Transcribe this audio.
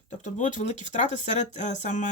Тобто будуть великі втрати серед саме.